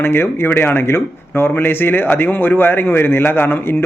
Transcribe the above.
ആണെങ്കിലും ഇവിടെയാണെങ്കിലും നോർമൽ ACയിൽ അധികം ഒരു വയറിങ് വരുന്നില്ല. കാരണം.